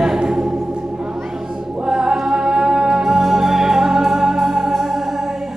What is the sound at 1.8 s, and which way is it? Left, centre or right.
Music, centre.